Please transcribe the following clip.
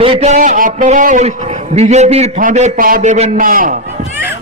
এটা আপনারা ওই বিজেপির ফাঁদে পা দেবেন না।